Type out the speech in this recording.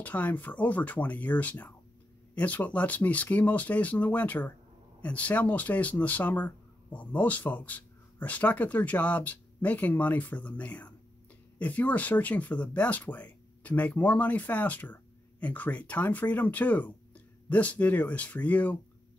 Time for over 20 years now. It's what lets me ski most days in the winter and sail most days in the summer, while most folks are stuck at their jobs making money for the man. If you are searching for the best way to make more money faster and create time freedom too, this video is for you.